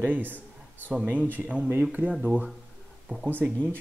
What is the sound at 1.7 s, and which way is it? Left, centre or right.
Speech, right.